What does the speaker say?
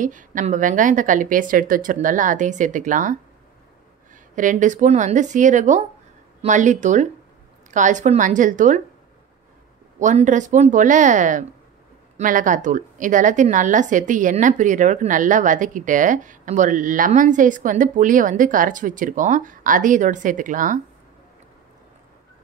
நம்ம வெங்காயம் தக்காளி பேஸ்ட் எடுத்து வச்சுருந்தாலும் அதையும் சேர்த்துக்கலாம். 2 ஸ்பூன் வந்து சீரகம் மல்லித்தூள், 1/4 ஸ்பூன் மஞ்சள் தூள், 1.5 ஸ்பூன் போல் மிளகாத்தூள். இது எல்லாத்தையும் நல்லா சேர்த்து எண்ணெய் பிரியிற அளவுக்கு நல்லா வதக்கிட்டு நம்ம ஒரு லெமன் சைஸ்க்கு வந்து புளியை வந்து கரைச்சி வச்சுருக்கோம், அதையும் இதோடு சேர்த்துக்கலாம்.